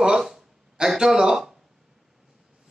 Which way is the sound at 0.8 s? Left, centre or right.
Centre.